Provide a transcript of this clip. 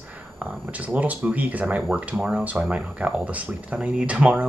Which is a little spooky because I might work tomorrow, so I might not get all the sleep that I need tomorrow.